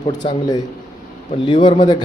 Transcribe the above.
Report चांगले आहे, पण लिव्हरमध्ये.